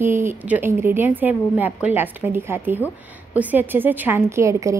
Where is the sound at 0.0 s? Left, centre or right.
Centre.